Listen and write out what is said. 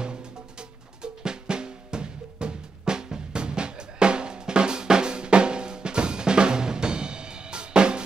(no speech)